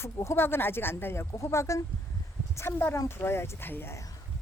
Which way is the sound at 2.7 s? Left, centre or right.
Left.